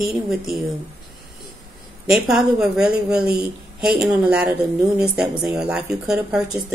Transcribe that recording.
With you. They probably were really, really hating on a lot of the newness that was in your life. You could have purchased